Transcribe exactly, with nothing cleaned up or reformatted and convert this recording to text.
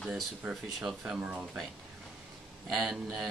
The superficial femoral vein. And uh,